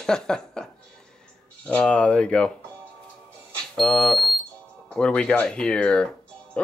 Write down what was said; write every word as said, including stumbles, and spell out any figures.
Uh, there you go. Uh, what do we got here?